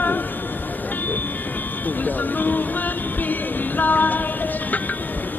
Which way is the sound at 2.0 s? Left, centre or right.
Left.